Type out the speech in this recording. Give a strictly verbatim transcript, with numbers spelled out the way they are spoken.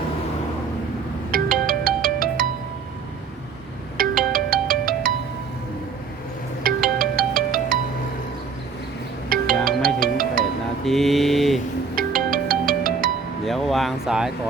ยังไม่ถึงแปดนาที เดี๋ยววางสายก่อน.